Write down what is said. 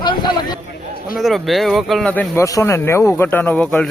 મિત્રો, બે વકલના થઈને 290 કટ્ટાનો વકલ.